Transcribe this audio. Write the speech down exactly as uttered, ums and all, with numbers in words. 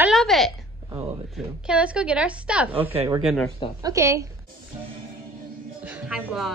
I love it. I love it too. Okay, let's go get our stuff. Okay, we're getting our stuff. Okay. Hi, vlog.